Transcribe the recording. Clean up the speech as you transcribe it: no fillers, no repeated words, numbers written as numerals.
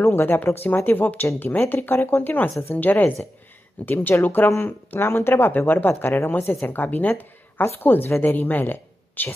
Lungă de aproximativ 8 cm, care continua să sângereze. În timp ce lucrăm, l-am întrebat pe bărbat care rămăsese în cabinet, ascuns vederii mele. Ce